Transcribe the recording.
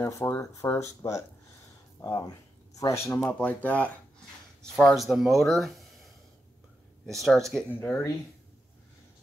There first, but freshen them up like that. As far as the motor, it starts getting dirty.